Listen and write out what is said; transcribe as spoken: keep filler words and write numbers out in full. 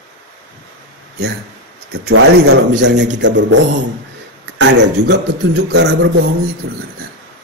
Ya, kecuali kalau misalnya kita berbohong, ada juga petunjuk ke arah berbohong itu, rekan-rekan.